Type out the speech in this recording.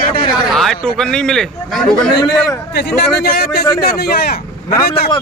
आज टोकन नहीं मिले? टोकन नहीं मिले, तहसीलदार नहीं आया, तहसीलदार नहीं आया। नाम लगवा।